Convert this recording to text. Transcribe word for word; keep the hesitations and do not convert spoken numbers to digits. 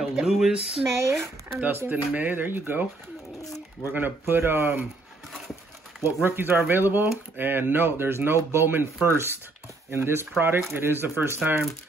Lewis. May. Dustin May. There you go. May. We're gonna put um what rookies are available, and no, there's no Bowman first in this product. It is the first time.